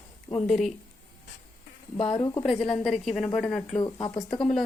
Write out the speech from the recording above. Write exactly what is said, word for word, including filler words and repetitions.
ఉండిరి. బారూకు ప్రజలందరికి వినబడునట్లు ఆ పుస్తకములో.